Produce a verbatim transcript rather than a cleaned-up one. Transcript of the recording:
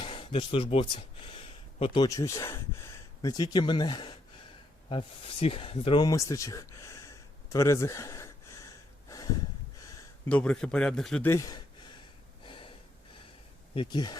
Держслужбовці оточують не тільки мене, а всіх здравомислячих, тверезих, добрих і порядних людей, які.